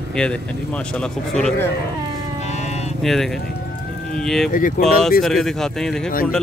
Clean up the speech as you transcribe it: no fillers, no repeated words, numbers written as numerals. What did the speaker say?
ये देखें जी माशाल्लाह खूबसूरत। ये देखें जी, ये पास करके दिखाते हैं। ये देखें कुंडल।